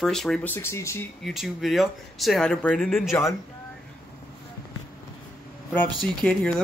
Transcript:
First Rainbow Six Siege YouTube video. Say hi to Brandon and John. But obviously you can't hear them.